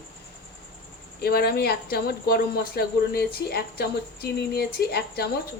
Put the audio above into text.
এবার আমি 1 চামচ গরম মশলা গুঁড়ো নিয়েছি, 1 চামচ চিনি নিয়েছি, 1 চামচ।